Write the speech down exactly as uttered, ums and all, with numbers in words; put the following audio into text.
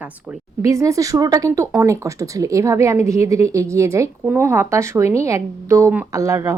কাজ করি। বিজনেসের শুরুটা কিন্তু অনেক কষ্ট ছিল। এভাবে আমি ধীরে ধীরে এগিয়ে যাই, কোনো হতাশ হইনি, একদম আল্লাহর।